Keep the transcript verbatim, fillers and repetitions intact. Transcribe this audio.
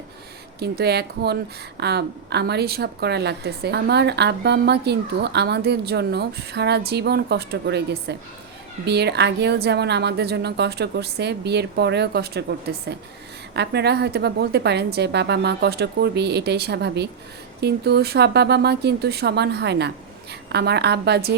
কিন্তু এখন আমারই সব করা লাগতেছে। আমার আব্বা আম্মা কিন্তু আমাদের জন্য সারা জীবন কষ্ট করে গেছে। বিয়ের আগেও যেমন আমাদের জন্য কষ্ট করছে, বিয়ের পরেও কষ্ট করতেছে। আপনারা হয়তোবা বলতে পারেন যে বাবা মা কষ্ট করবেই, এটাই স্বাভাবিক, কিন্তু সব বাবা মা কিন্তু সমান হয় না। আমার আব্বা যে